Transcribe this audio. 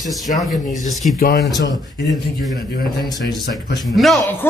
Just drunk and you just keep going until he didn't think you were gonna do anything, so he's just like pushing. No, of course.